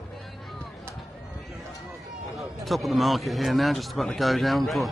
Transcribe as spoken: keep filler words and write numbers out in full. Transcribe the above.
Top of the market here now, just about to go down for.